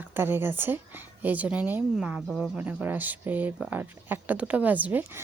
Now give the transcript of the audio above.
ডাক্তারের কাছে, এই জন্য নেই। মা বাবা মনে করে আসবে আর একটা দুটো বাজবে।